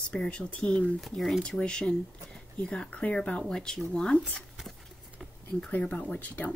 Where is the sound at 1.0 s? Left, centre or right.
Centre.